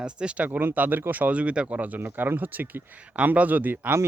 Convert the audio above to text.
চেষ্টা করুন তাদেরকেও সহযোগিতা করার জন্য। কারণ হচ্ছে কি, আমি।